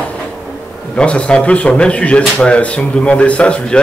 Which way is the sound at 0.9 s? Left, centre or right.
Centre.